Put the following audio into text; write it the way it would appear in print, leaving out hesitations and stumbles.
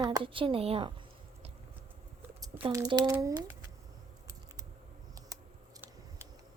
아주 친해요. 남들은.